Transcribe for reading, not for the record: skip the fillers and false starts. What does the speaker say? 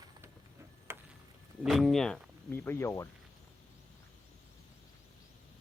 ลิงเนี่ยมีประโยชน์